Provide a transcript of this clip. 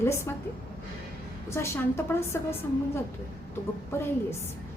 माते, तुझा शांतपणा सगळं सांगून जातोय. तू गप्प राहिलीस.